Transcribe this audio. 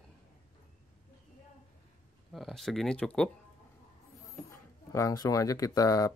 Nah, segini cukup. Langsung aja kita